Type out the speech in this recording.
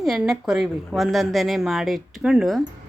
ಎಣ್ಣೆ ಕೊರಿಬೇಕು. ಒಂದೊಂದನೇ ಮಾಡಿ ಇಟ್ಕೊಂಡು.